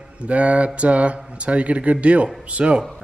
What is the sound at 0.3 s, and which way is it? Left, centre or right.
Speech, right.